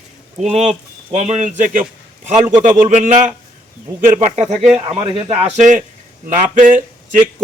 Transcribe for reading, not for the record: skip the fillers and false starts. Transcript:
কোনো কমেন্টসে কেউ ফাল কথা বলবেন না। বুকের পাটটা থাকে আমার এখানটা আসে নাপে চেক।